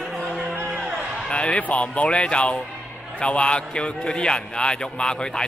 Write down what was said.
啲防暴咧就話叫啲人啊辱罵佢大。